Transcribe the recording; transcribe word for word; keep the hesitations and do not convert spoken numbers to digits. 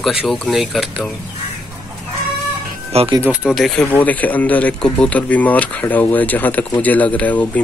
का शौक नहीं करता हूँ। बाकी दोस्तों देखे, वो देखे अंदर एक कबूतर बीमार खड़ा हुआ है, जहाँ तक मुझे लग रहा है वो भी।